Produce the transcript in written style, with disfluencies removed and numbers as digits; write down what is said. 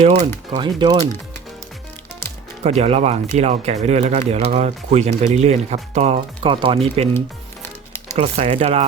โดนขอให้โดน ก็เดี๋ยวระหว่างที่เราแกะไปด้วยแล้วก็เดี๋ยวเราก็คุยกันไปเรื่อยๆนะครับก็ตอนนี้เป็น กระแสดารา